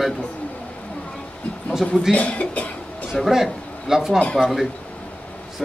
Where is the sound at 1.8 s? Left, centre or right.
Centre.